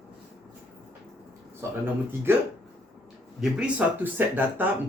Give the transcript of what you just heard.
Soalan nombor 3. Diberi suatu set data.